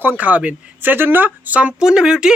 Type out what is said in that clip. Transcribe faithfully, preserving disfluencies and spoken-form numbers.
খাওয়াবেন, সেজন্য সম্পূর্ণ ভিডিওটি।